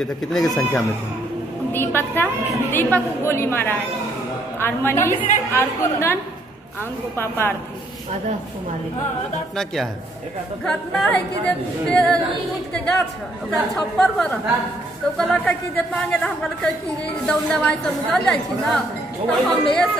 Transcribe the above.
तो कितने की संख्या में थे? दीपक था, दीपक को गोली मारा है और मनीष और कुंदन और उनको पापा थे। घटना क्या है? घटना है कि जे तूत के गाछ ओकरा छप्पर पर तो कहलक कि जे मांगे ला, हम कहलकै कि दौड़ दवाई सब निकल जाइ छी ना, तो हम।